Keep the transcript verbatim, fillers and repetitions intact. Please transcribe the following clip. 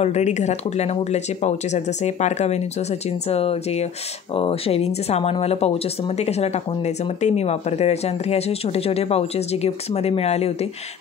Already घरात कुठल्या ना कुठल्याचे पाउचेस आहेत, जसं हे पार्क अव्हेन्यूचं सचिनचं जे शेविंगचं सामानवालं पाऊच असतं, मग ते कशाला टाकून द्यायचं, मग ते मी वापरते. त्याच्यानंतर हे असे छोटे छोटे पाउचेस जे गिफ्ट्समध्ये मिळाले होते.